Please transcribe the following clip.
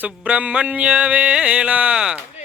Subramaniya Vela.